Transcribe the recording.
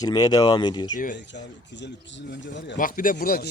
Çekilmeye devam ediyor. Evet. Belki abi 250-300 yıl önce var ya. Bak bir de burada.